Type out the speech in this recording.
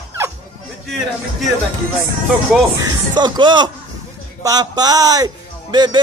Mentira, mentira daqui, vai. Socorro. Socorro. Papai, bebê.